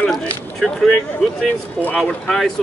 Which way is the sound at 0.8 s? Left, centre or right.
Centre.